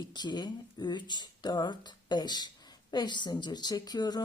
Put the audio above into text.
2, 3, 4, 5. 5 zincir çekiyorum.